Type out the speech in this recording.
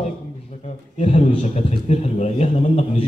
رأيكم بالجاكيت؟ كثير حلو الجاكيت خي، كثير حلو، ريحنا منك من.